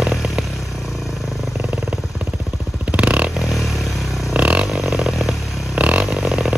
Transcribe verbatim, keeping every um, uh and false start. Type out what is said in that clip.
(no speech)